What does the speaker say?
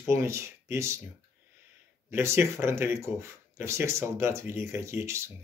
Исполнить песню для всех фронтовиков, для всех солдат Великой Отечественной.